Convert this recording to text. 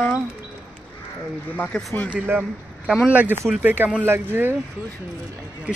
এই যে মাকে ফুল দিলাম, কেমন লাগছে ফুল পেয়ে? কেমন লাগছে? খুব সুন্দর লাগছে। কি।